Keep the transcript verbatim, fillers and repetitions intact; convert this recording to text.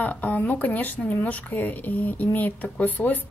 Но, конечно, немножко имеет такое свойство.